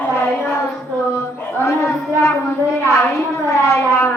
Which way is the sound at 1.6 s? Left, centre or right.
Left.